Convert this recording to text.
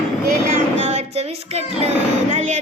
गेलं अंगावरचं विस्कटलं. घालूया.